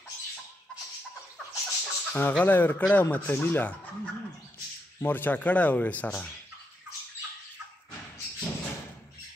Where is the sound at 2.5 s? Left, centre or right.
Left.